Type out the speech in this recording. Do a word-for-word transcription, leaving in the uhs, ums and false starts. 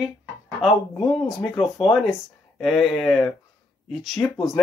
Alguns microfones é, é, e tipos, né?